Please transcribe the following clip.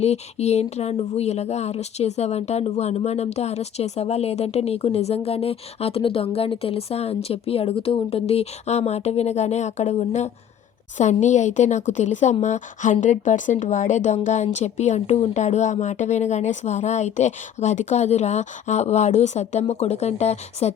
ఏంట్రా నువ్వు ఇలాగా అరెస్ట్ చేసావంట, నువ్వు అనుమానంతో అరెస్ట్ చేసావా లేదంటే నీకు నిజంగానే అతను దొంగ అని తెలుసా అని చెప్పి అడుగుతూ ఉంటుంది. ఆ మాట వినగానే అక్కడ ఉన్న సన్నీ అయితే నాకు తెలుసమ్మా, 100% వాడే దొంగ అని చెప్పి అంటూ ఉంటాడు. ఆ మాట వినగానే స్వర అయితే అది కాదురా, వాడు సత్తమ్మ కొడుకంట.